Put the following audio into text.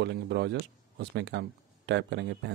खोलेंगे ब्राउज़र, उसमें क्या हम टाइप करेंगे।